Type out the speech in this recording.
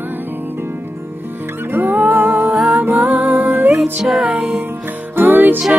And oh, I'm only trying, only trying.